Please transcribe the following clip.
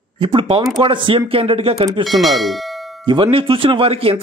ఇప్పుడు పవన్ కూడా CM candidate గా కనిపిస్తున్నారు. ఇవన్నీ చూసిన వారికి ఎంత